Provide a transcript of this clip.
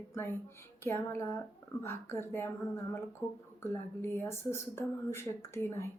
नाही की आम्हाला भाकर द्या म्हणून, आम्हाला खूप भूक लागली असं सुद्धा म्हणू शकते नाही.